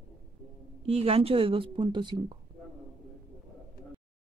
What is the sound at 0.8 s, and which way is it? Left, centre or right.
A woman's voice, right.